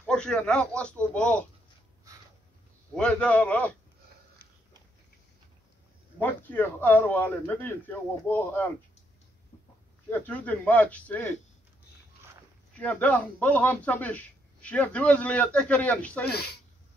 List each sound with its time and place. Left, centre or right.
0.0 s a man's voice: centre
3.0 s a man's voice: centre
6.1 s a man's voice: centre
10.0 s a man's voice: centre
12.7 s a man's voice: centre
16.3 s speech: left